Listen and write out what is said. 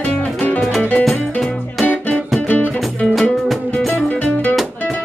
(no speech)